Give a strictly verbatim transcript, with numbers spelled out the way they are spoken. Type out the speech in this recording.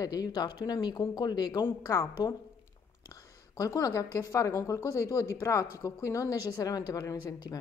Di aiutarti, un amico, un collega, un capo, qualcuno che ha a che fare con qualcosa di tuo, di pratico. Qui non necessariamente parliamo di sentimenti.